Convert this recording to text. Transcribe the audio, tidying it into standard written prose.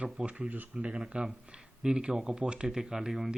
పోస్టులు చూసుకుంటే కనుక దీనికి ఒక పోస్ట్ అయితే ఖాళీగా ఉంది.